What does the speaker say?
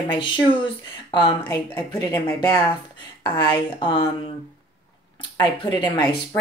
My shoes, I put it in my bath. I put it in my spray.